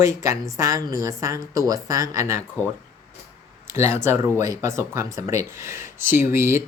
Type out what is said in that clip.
วยกันสร้างเนื้อสร้างตัวสร้างอนาคต แล้วจะรวยประสบความสำเร็จชีวิต